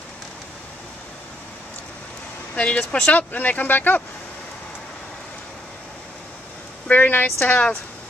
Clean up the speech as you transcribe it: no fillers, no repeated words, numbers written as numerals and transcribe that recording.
Then you just push up and they come back up. Very nice to have.